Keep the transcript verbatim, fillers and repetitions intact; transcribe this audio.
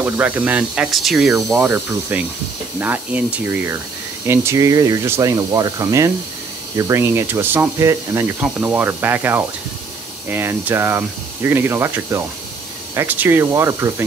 Would recommend exterior waterproofing, not interior. Interior, you're just letting the water come in, you're bringing it to a sump pit, and then you're pumping the water back out. And um, you're gonna get an electric bill. Exterior waterproofing.